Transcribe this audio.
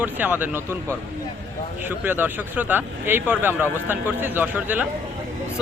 করছি আমাদের নতুন পর্ব। সুপ্রিয় দর্শক শ্রোতা, এই পর্বে আমরা অবস্থান করছি যশোর জেলা।